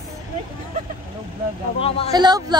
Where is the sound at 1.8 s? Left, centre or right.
Centre.